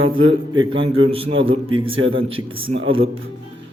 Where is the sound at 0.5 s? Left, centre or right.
Centre.